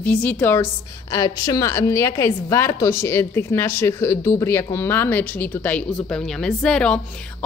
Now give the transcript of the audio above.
Visitors, jaka jest wartość tych naszych dóbr, jaką mamy, czyli tutaj uzupełniamy 0.